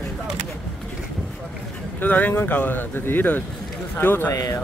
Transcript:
纠察队讲到就是彼个纠察。